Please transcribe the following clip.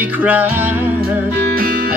Cry.